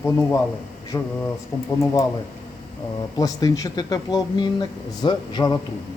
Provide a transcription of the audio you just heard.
Скомпонували пластинчатий теплообмінник з жаротрубним.